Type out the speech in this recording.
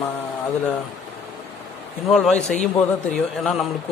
அதில் இன்வால்வ் ஆகி செய்யும்போது தான் தெரியும். ஏன்னா நம்மளுக்கு.